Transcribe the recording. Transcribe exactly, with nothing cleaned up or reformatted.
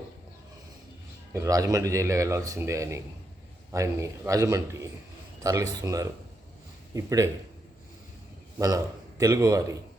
మీరు రాజమండ్రి జైల్లో వెళ్ళాల్సిందే అని ఆయన్ని రాజమండ్రి తరలిస్తున్నారు. ఇప్పుడే మన తెలుగువారి.